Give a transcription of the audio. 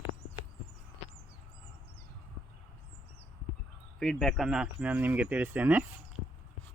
ಫೀಡ್ಬ್ಯಾಕನ್ನು ನಾನು ನಿಮಗೆ ತಿಳಿಸ್ತೇನೆ.